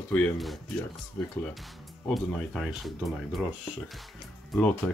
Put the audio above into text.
Startujemy jak zwykle od najtańszych do najdroższych. Lotek.